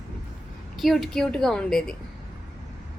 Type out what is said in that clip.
Cute క్యూట్గా ఉండేది.